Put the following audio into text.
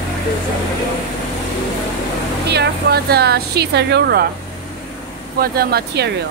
Here for the sheet roller, for the material.